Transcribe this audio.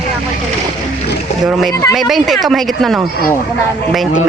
Siguro may 20 ito, mahigit na, no? Oo. 20.